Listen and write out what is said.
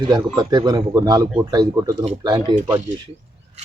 దానికి ప్రత్యేకమైన ఒక 4 కోట్ల 5 కోట్లతో ఒక ప్లాంట్ ఏర్పాటు చేసి.